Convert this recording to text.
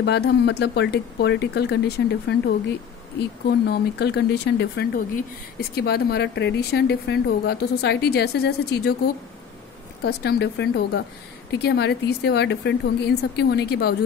बाद हम मतलब political condition different होगी, economical condition different होगी, इसके बाद हमारा ट्रेडिशन डिफरेंट होगा। तो सोसाइटी जैसे जैसे चीज़ों को कस्टम डिफरेंट होगा, ठीक है, हमारे तीज त्यौहार डिफरेंट होंगे, इन सब के होने के बावजूद।